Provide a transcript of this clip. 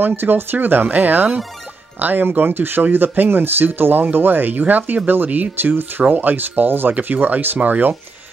Going to go through them, and I am going to show you the penguin suit along the way. You have the ability to throw ice balls, like if you were Ice Mario.